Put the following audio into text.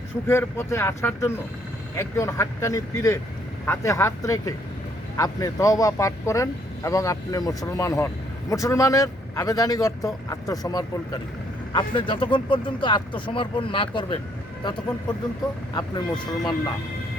সুখের পথে আসার জন্য একজন হাক্কানি পীরের হাতে হাত রেখে আপনি তওবা পাঠ করেন এবং আপনি মুসলমান হন। মুসলমানের আবেদানিক অর্থ আত্মসমর্পণকারী। আপনি যতক্ষণ পর্যন্ত আত্মসমর্পণ না করবেন ততক্ষণ পর্যন্ত আপনি মুসলমান না।